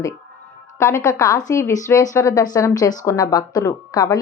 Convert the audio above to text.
కనుక కాశీ విశ్వేశ్వర దర్శనం చేసుకున్న భక్తులు.